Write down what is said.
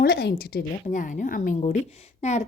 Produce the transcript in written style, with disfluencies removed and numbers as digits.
മോള് എണീറ്റിട്ടില്ല. അപ്പോൾ ഞാനും അമ്മയും കൂടി നേരത്തെ.